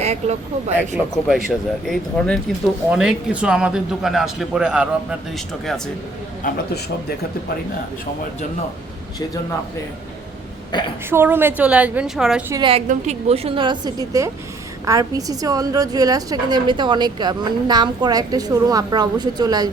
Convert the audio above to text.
1,22,000। 1,22,000। এই ধরনের কিন্তু অনেক কিছু আমাদের দোকানে আসলে পরে আরও আপনাদের স্টকে আছে। আমরা তো সব দেখাতে পারি না সময়ের জন্য, সেজন্য আপনি শোরুমে চলে আসবেন সরাসরি, একদম ঠিক বসুন্ধরা সিটিতে। আর পিসি চন্দ্র জুয়েলার্সটা কিন্তু এমনিতে অনেক মানে নাম করা একটা শোরুম, আপনারা অবশ্যই চলে আসবেন।